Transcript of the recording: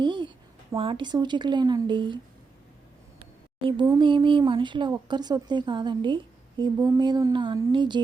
వాటి సూచికలేనండి. ఈ భూమి ఏమీ మనుషుల ఒక్కరి సొత్తే కాదండి. ఈ భూమి మీద ఉన్న అన్ని.